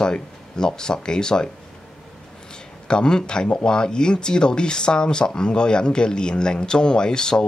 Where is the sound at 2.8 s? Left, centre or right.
Centre.